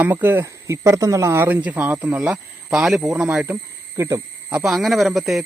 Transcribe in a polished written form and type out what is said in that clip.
നമുക്ക് ഇപ്പുറത്തുനിന്നുള്ള 6 ഇഞ്ച് ഭാഗത്തുനിന്നുള്ള പാല് പൂർണ്ണമായിട്ടും കിട്ടും. അപ്പോൾ അങ്ങനെ വരുമ്പോഴത്തേക്ക്.